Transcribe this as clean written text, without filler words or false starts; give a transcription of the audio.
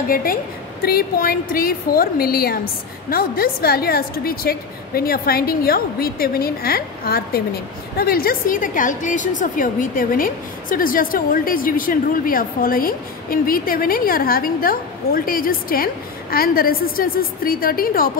Getting 3.34 milliamps. Now this value has to be checked when you are finding your VThevenin and RThevenin. Now we'll just see the calculations of your VThevenin. So it is just a voltage division rule we are following. In VThevenin you are having the voltage is 10 and the resistance is 330 into opposite.